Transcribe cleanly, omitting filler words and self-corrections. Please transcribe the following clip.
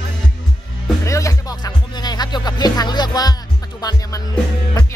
อันนี้เราอยากจะบอกสังคมยังไงครับเกี่ยวกับเพศทางเลือกว่าปัจจุบันเนี่ยมันเปลี่ยน